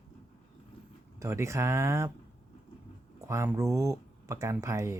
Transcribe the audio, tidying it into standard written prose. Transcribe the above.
สวัสดีครับ ความรู้ประกันภัย